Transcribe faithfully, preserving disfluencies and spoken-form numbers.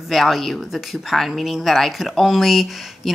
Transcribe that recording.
Value the coupon, meaning that I could only, you